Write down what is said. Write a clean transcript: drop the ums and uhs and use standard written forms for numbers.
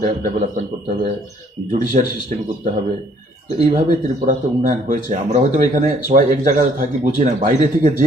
Development করতে হবে, judiciary system করতে হবে। তো এইভাবে ত্রিপুরাতে উন্নয়ন হয়েছে। আমরা হয়তো এখানে সবাই এক জায়গায় থাকি, বুঝি না, বাইরে থেকে যে